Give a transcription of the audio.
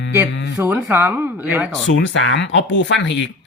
703 เหรียญ 03 เอาปูฟันให้อีก